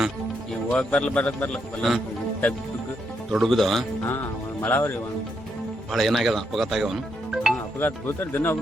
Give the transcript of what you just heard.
ನೀವು ಹೋಗಕ್ ಬರ್ಲ, ಬರಕ್ ಬರ್ಲ ಬಲ್ಲ ತಗ್ಗು. ದೊಡ್ಡ ಬಿದ್ದಾವ? ಹಾಂ, ಮಳಾವ್ರಿ ಒಂದು. ಭಾಳ ಏನಾಗ್ಯದ? ಅಪಘಾತ ಆಗ್ಯಾವನು? ಹಾಂ, ಅಪಘಾತ ಬೀಳ್ತಾರೆ ದಿನ.